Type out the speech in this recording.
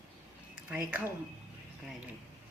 ไฟเข้าอะไรเลย